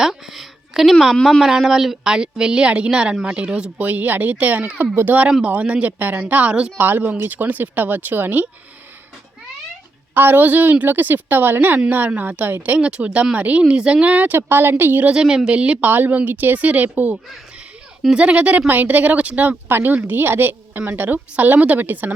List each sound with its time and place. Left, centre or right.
0.0 s a sound: centre
1.1 s speech: centre
6.7 s speech: right
10.2 s a woman's voice: right
14.3 s a woman's voice: right
15.1 s speech: centre
15.9 s a woman's voice: right